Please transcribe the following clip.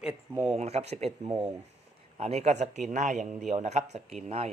11 โมงนะครับ 11 โมง อันนี้ก็สกรีนหน้าอย่างเดียวนะครับ สกรีนหน้า